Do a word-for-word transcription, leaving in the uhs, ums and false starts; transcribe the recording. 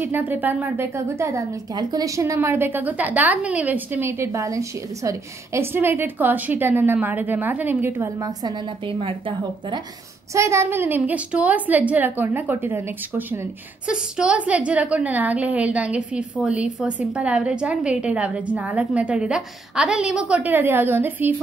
ಶೀಟ್ನ prepare ಮಾಡಬೇಕಾಗುತ್ತೆ. ಅದಾದಮೇಲೆ ಕ್ಯಾಲ್ಕುಲೇಷನ್ನ ಮಾಡಬೇಕಾಗುತ್ತೆ. ಅದಾದಮೇಲೆ ನೀವು estimated balance sheet, sorry, estimated cost ಶೀಟನ್ನು ಮಾಡಿದ್ರೆ ಮಾತ್ರ ನಿಮಗೆ ಟ್ವೆಲ್ ಮಾರ್ಕ್ಸ್ ಅನ್ನು ಪೇ ಮಾಡ್ತಾ ಹೋಗ್ತಾರೆ. ಸೊ ಇದಾದಮೇಲೆ ನಿಮಗೆ ಸ್ಟೋರ್ಸ್ ಲೆಡ್ಜರ್ ಅಕೌಂಟ್ನ ಕೊಟ್ಟಿದ್ದಾರೆ next ಕ್ವಶನಲ್ಲಿ. So stores ledger account ನಾನು ಆಗಲೇ ಹೇಳ್ದಂಗೆ FIFO, LIFO, simple average and weighted average ನಾಲ್ಕು ಮೆಥಡ್ ಇದೆ. ಅದರಲ್ಲಿ ನಿಮಗೆ ಕೊಟ್ಟಿರೋದು ಯಾವುದು ಅಂದರೆ ಫಿಫೋ.